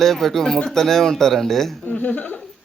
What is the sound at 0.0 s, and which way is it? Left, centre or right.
Speech, centre.